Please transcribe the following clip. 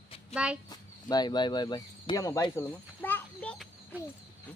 Bye. Bye bye bye bye. தியாம்மா பாய் சொல்லுமா.